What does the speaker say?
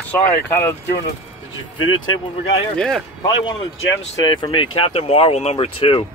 Sorry, kind of doing a... Did you videotape what we got here? Yeah. Probably one of the gems today for me, Captain Marvel #2.